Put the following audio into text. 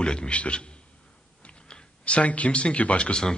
Etmiştir. Sen kimsin ki başkasının